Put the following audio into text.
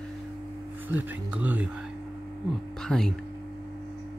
Flipping glue. What a pain.